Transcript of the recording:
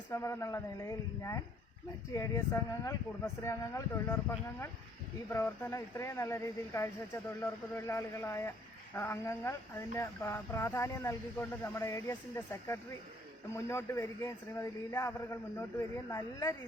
Member എന്നുള്ള നിലയിൽ ഞാൻ മറ്റ് ADS അംഗങ്ങൾ, കുടുംബശ്രീ അംഗങ്ങൾ, തൊഴിലുറപ്പ് അംഗങ്ങൾ, ഈ പ്രവർത്തനം ഇത്രയും നല്ല രീതിയിൽ കാഴ്ചവെച്ച തൊഴിലുറപ്പ് തൊഴിലാളികളായ അംഗങ്ങൾ, അതിന് പ്രാധാന്യം നൽകിക്കൊണ്ട് നമ്മുടെ ADSന്റെ സെക്രട്ടറി മുന്നോട്ട് വരികയും ശ്രീമതി ലീല അവറുകൾ മുന്നോട്ട് വരികയും നല്ല രീതിയിൽ.